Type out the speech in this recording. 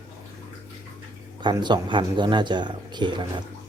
1,000-2,000ก็น่าจะโอเคแล้วนะครับ